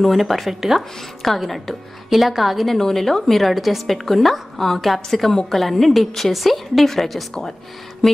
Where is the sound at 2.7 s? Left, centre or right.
Centre.